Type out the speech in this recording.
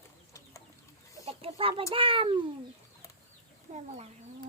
แต่ก็ป้าดำแม่มาหลัง